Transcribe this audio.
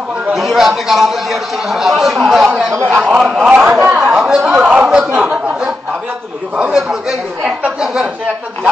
বিজয় ভাই, আপনি কার হাতে দিয়ে আসছেন?